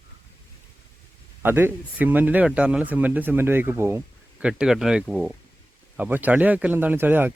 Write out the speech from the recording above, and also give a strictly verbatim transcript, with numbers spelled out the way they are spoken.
അത് സിമൻറ്റിന്റെ കെട്ടാറിഞ്ഞാൽ cement cement വഴിക്ക് പോകും, കെട്ട് കെട്ടിന്റെ വഴിക്ക് പോകും. അപ്പോൾ ചളിയാക്കൽ എന്താണ്? ചളി.